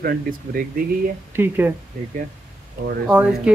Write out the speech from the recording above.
Front disc brake दी गई है। ठीक है। ठीक है। और इसके।